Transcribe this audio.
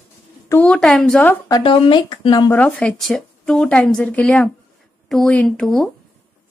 Two times of atomic number of H, two times இருக்கு இல்லையா? Two into.